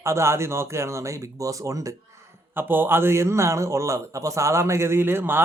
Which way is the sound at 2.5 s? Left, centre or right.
Right.